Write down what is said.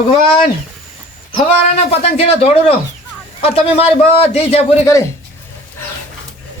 ભગવાન, હવારાના પતંગ છેડો દોડો રહો. આ તમે મારી બધી ઈચ્છા પૂરી કરી.